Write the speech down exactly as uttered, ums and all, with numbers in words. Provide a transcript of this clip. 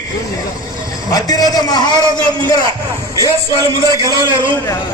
అతిరథ మహారథుల ముందర, ఏసు వాళ్ళ ముందర గెలవలేరు.